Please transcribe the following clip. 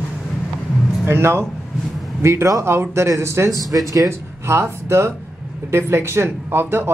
And now we draw out the resistance which gives half the deflection of the